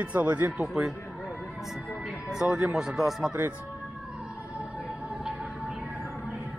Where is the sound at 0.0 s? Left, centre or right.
Right.